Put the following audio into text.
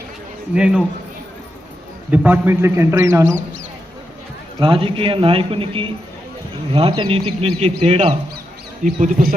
నేను డిపార్ట్మెంట్లోకి ఎంటర్ అయినాను. రాజకీయ నాయకునికి, రాజనీతిజ్ఞునికి తేడా ఈ పొదుపు.